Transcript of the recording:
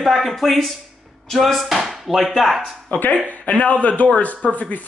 Back in place, just like that, okay? And now the door is perfectly